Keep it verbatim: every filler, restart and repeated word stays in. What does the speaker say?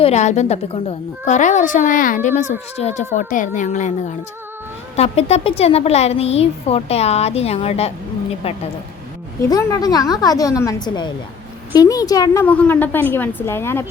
ഒരു ആൽബം തപ്പിക്കൊണ്ട് വന്നു. കുറേ വർഷമായി ആൻറ്റിയമ്മ സൂക്ഷിച്ചു വെച്ച ഫോട്ടോ ആയിരുന്നു ഞങ്ങളെ അന്ന് കാണിച്ചത്. തപ്പി തപ്പി ചെന്നപ്പോഴായിരുന്നു ഈ ഫോട്ടോ ആദ്യം ഞങ്ങളുടെ മുന്നിൽ പെട്ടത്. ഇത് കണ്ടിട്ട് ഞങ്ങൾക്ക് ആദ്യം ഒന്നും മനസ്സിലായില്ല. പിന്നെ ഈ ചേട്ടന്റെ മുഖം കണ്ടപ്പോൾ എനിക്ക് മനസ്സിലായി ഞാൻ.